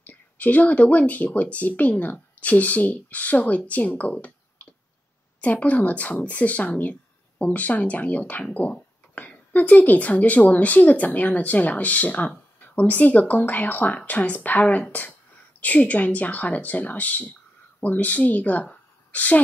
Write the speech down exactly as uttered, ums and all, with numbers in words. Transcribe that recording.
所以任何的问题或疾病呢，其实是社会建构的，在不同的层次上面，我们上一讲也有谈过。那最底层就是我们是一个怎么样的治疗师啊？我们是一个公开化（transparent）、去专家化的治疗师。我们是一个善。